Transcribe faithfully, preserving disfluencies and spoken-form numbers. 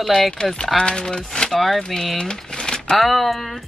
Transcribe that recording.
Because I was starving. Um.